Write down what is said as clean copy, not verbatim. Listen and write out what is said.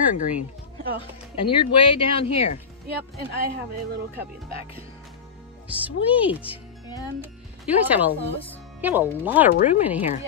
In green. Oh. And you're way down here. Yep, and I have a little cubby in the back. Sweet. And you guys have a lot of room in here.